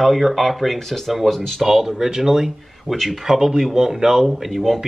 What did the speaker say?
How your operating system was installed originally, which you probably won't know and you won't be